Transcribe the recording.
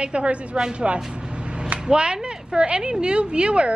Make the horses run to us. One, for any new viewers.